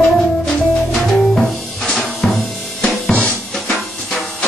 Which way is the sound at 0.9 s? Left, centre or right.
Centre.